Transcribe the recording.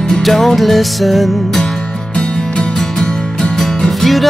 You don't listen. If you